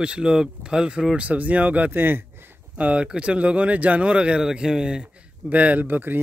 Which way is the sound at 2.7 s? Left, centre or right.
Right.